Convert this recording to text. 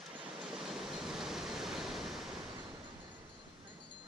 (no speech)